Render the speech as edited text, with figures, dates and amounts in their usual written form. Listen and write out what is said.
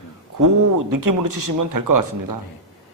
그 느낌으로 치시면 될 것 같습니다.